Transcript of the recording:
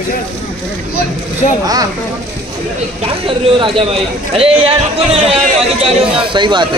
क्या कर रहे हो राजा भाई? अरे यार रुको ना यार, आगे जा रहे हो। सही बात है।